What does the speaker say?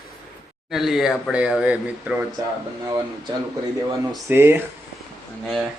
Finally આપણે હવે મિત્રો ચા બનાવવાનું ચાલુ કરી દેવાનું છે અને.